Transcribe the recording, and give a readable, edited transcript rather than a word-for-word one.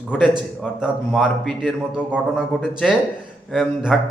ঘটেছে, অর্থাৎ মারপিটের মতো ঘটনা ঘটেছে, ধাক্কা।